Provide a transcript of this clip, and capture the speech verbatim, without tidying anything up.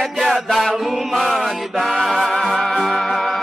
Da humanidade.